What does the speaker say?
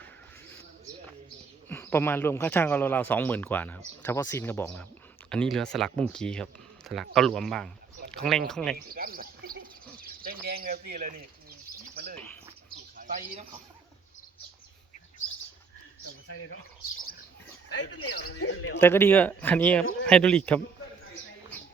ประมาณรวมค่าช่างก็ราวๆ20,000กว่านะครับเฉพาะซีลกระบอกนะครับ อันนี้เหลือสลักบุ้งกีครับ สลักก็หลวมบ้างของแรงของแรง แดงๆแบบนี้เลยนี่หยิบมาเลย ใส่น้ำ แต่ก็ดีก็คันนี้ครับไฮดรอลิกครับ